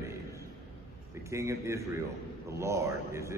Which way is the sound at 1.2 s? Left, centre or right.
Centre.